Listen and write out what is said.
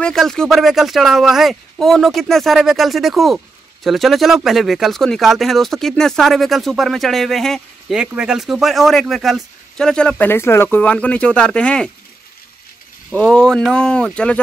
Vehicles के ऊपर vehicles चढ़ा हुआ है। ओ नो, कितने सारे व्हीकल्स है देखो। चलो चलो चलो पहले व्हीकल्स को निकालते हैं दोस्तों। कितने सारे व्हीकल्स ऊपर में चढ़े हुए हैं, एक व्हीकल्स के ऊपर और एक व्हीकल्स। चलो चलो पहले इस लड़ाकू विमान को नीचे उतारते हैं। ओ नो, चलो चलो।